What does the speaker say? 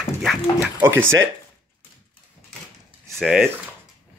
Yeah. Okay, sit. Sit.